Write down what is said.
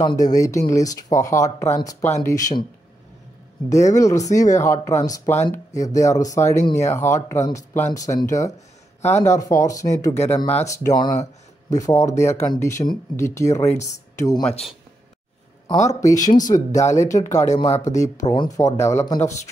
On the waiting list for heart transplantation. They will receive a heart transplant if they are residing near a heart transplant center and are fortunate to get a matched donor before their condition deteriorates too much. Are patients with dilated cardiomyopathy prone for development of stroke?